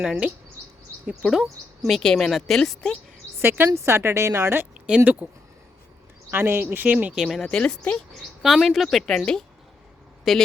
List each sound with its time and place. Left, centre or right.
1.2 s speech: centre
3.4 s speech: right
3.8 s a woman's voice: right
4.9 s speech: centre
6.3 s speech: right
7.2 s speech: centre
7.4 s speech: centre
8.2 s speech: centre
10.3 s speech: centre